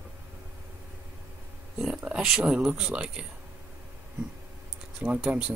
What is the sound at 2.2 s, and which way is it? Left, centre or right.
Speech, centre.